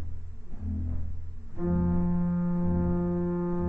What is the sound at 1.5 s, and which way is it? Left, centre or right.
Music, centre.